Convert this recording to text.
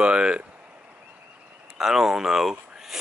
But I don't know.